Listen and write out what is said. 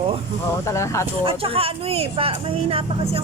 Oo, talaga hot water. At saka ano eh, mahina pa kasi ang